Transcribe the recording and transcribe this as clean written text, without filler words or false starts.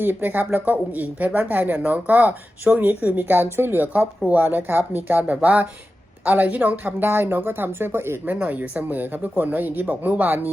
นะครับแล้วก็อุ๋งอิ๋งเพชรบ้านแพงเนี่ยน้องก็ช่วงนี้คือมีการช่วยเหลือครอบครัวนะครับ มีการแบบว่า อะไรที่น้องทำได้น้องก็ทำช่วยพ่อเอกแม่หน่อยอยู่เสมอครับทุกคนเนาะอย่างที่บอกเมื่อวานนี้